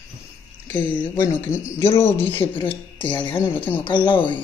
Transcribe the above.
Que bueno, que yo lo dije, pero este Alejandro lo tengo acá al lado y.